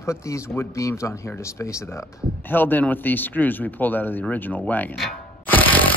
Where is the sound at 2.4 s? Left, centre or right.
Left.